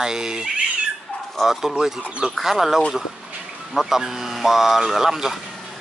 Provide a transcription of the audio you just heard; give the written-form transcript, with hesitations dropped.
Này tôi nuôi thì cũng được khá là lâu rồi, nó tầm nửa năm rồi.